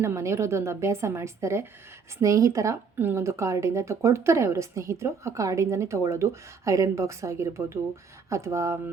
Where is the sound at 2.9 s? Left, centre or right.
Right.